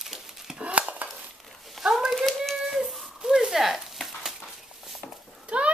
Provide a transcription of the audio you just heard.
Oh my goodness! Who is that?